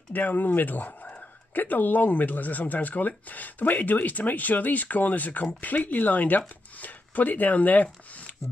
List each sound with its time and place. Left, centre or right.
0.1 s speech: left